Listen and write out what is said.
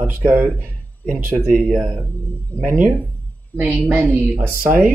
I just go into the menu. Main menu. I save.